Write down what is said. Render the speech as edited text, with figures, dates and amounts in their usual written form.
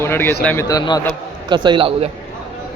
Doughnut घेतलाय मित्रांनो, आता कसंही लागू द्या.